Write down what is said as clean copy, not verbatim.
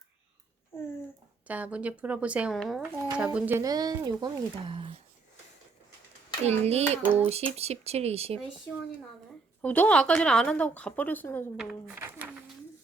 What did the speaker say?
자, 문제 풀어보세요. 네. 자, 문제는 요겁니다. 1, 2, 5, 10, 17, 20. 왜 시원이 나네? 너 아까 전에 안 한다고 가버렸으면서 뭘.